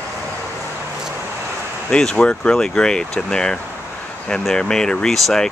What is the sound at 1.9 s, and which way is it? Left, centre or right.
Speech, centre.